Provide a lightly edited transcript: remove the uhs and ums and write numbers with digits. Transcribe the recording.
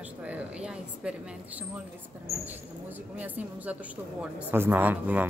Što je, ja eksperimentišem, volim da eksperimentišem sa muzikom, ja snimam zato što volim. Pa znam, znam.